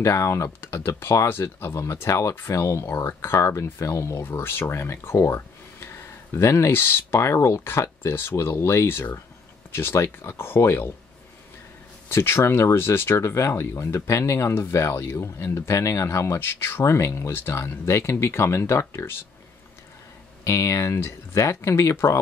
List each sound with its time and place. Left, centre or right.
0.0 s speech: left
12.1 s speech: left
20.4 s speech: left